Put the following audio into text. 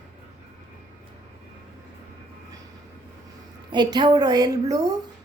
এটাও royal blue.